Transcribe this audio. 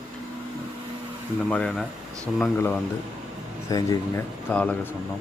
இந்த மாதிரியான சுண்ணங்களை வந்து செஞ்சுக்கங்க. தாளக சுண்ணம்.